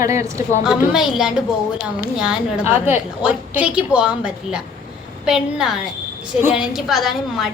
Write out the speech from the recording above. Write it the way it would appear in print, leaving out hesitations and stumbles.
കട അടച്ചിട്ട് പോകാൻ പറ്റുമോ? അമ്മ ഇല്ലാണ്ട് പോകൂലെന്നൊന്നും ഞാനിവിടെ പറഞ്ഞിട്ടില്ല. ഒറ്റയ്ക്ക് പോകാൻ പറ്റില്ല, പെണ്ണാണ്. ശരിയാണ്, എനിക്കിപ്പോ അതാണ് മടി.